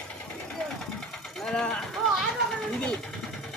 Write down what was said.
ఇది.